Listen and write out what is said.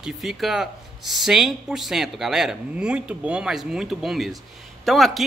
Que fica 100%, galera. Muito bom, mas muito bom mesmo. Então aqui,